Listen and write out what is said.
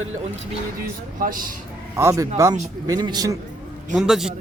12700 H. Abi benim için bunda ciddi.